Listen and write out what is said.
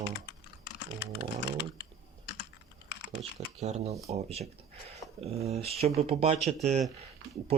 World.kernel Object. Щоб побачити.